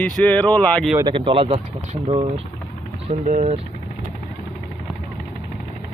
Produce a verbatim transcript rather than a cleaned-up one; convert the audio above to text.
কিসেরও লাগে। ওই দেখেন ট্রলার যাচ্ছে, কত সুন্দর সুন্দর।